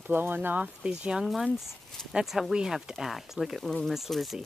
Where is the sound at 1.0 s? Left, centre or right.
Centre.